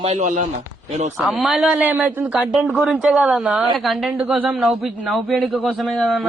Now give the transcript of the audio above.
అమ్మాయిల వల్ల అన్న నేను వస్తాను. అమ్మాయిల వల్ల ఏమైతుంది? కంటెంట్ గురించే కదన్నా, కంటెంట్ కోసం నవ్వుపేడిక కోసమే కదన్నా.